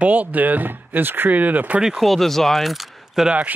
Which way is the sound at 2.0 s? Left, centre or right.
Centre.